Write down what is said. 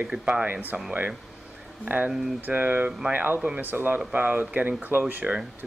Goodbye in some way. And my album is a lot about getting closure to